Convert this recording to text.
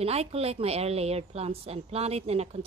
When I collect my air layered plants and plant it in a